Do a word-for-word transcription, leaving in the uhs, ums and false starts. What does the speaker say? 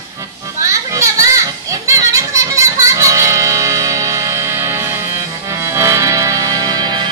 வா பிள்ளை வா, என்ன நடக்குதுன்னு பாப்போமே.